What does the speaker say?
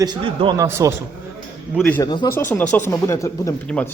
Сюди до насосу. Буде з'єднано з насосом, насосом ми будемо піднімати.